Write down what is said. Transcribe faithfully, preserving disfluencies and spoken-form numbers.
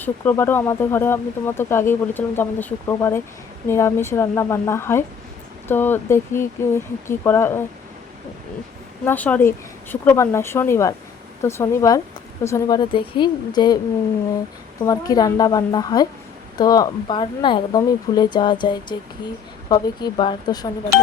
শুক্রবারও আমাদের ঘরে, আমি তোমাদেরকে আগেই বলেছিলাম যে আমাদের শুক্রবারে নিরামিষ রান্না বান্না হয়। তো দেখি কী করা, না সরি, শুক্রবার না, শনিবার। তো শনিবার, তো শনিবারে দেখি যে তোমার কি রান্না বান্না হয়। তো বার না একদমই ভুলে যাওয়া যায় যে কী কবে কী বার। তো শনিবার।